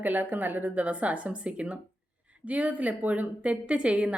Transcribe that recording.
എല്ലാവർക്കും നല്ലൊരു ദിവസം ആശംസിക്കുന്നു. ജീവിതത്തിൽ എപ്പോഴും തെറ്റ് ചെയ്യുന്ന